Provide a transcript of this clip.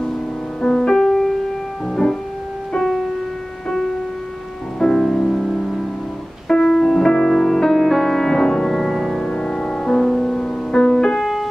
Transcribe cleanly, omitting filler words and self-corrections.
(no speech)